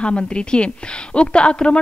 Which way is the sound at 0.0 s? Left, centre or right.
Left.